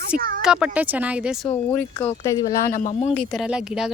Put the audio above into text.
ಸಿಕ್ಕಾಪಟ್ಟೆ ಚೆನ್ನಾಗಿದೆ. ಸೊ ಊರಿಗೆ ಹೋಗ್ತಾ ಇದೀವಲ್ಲ, ನಮ್ಮ ಅಮ್ಮಂಗೆ ಈ ಥರ ಎಲ್ಲ ಗಿಡಗಳು.